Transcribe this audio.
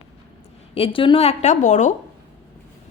এর জন্য একটা বড়।